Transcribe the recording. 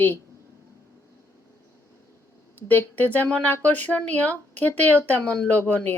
দেখতে যেমন আকর্ষণীয়, খেতেও তেমন লোভনীয়।